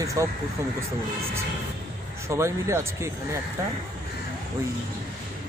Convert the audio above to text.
সব প্রশ্ন মুখস্থ করে এসেছি। সবাই মিলে আজকে এখানে একটা ওই।